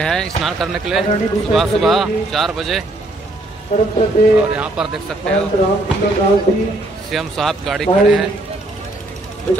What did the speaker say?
हैं स्नान करने के लिए सुबह सुबह 4 बजे। और यहाँ पर देख सकते हो सीएम साहब गाड़ी खड़े हैं।